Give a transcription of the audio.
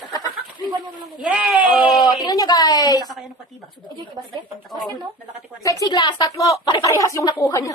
Yay! Oh, tingnan niyo, guys. Basket? Basket, no? Sexy glass, tatlo. Pare-parehas yung nakuha niya.